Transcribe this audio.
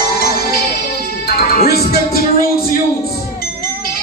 Respect to the Roots youths.